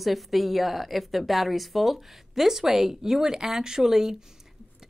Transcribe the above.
If the battery's full. This way, you would actually